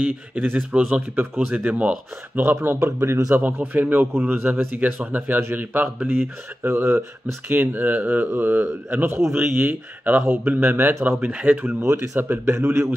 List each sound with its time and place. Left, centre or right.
0.0 s speech: right
2.4 s a man's voice: right
3.3 s speech: right
6.9 s speech: right
7.6 s speech: right
11.8 s speech: right
12.4 s a man's voice: right